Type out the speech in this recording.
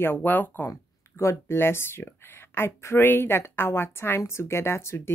You're welcome. God bless you. I pray that our time together today